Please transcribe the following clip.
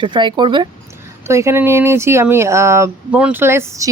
Try করবে। তো এখানে নিয়ে নিয়েছি আমি বোনলেস।